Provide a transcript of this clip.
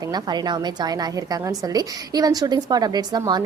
பார்த்தீங்கன்னா ஃபரீனாவுமே ஜாயின் ஆகியிருக்காங்கன்னு சொல்லி even shooting spot அப்டேட்ஸ்லாம் morning.